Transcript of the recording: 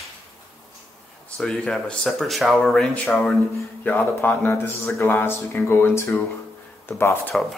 So you can have a separate shower, rain shower, and your other partner, this is a glass, you can go into the bathtub.